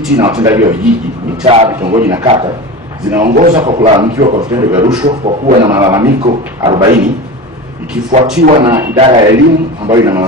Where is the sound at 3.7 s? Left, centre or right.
Centre.